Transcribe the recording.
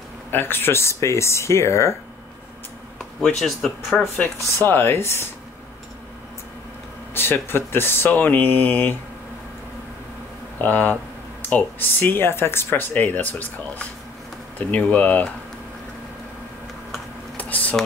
Extra space here, which is the perfect size to put the Sony CFexpress A, that's what it's called. The new Sony.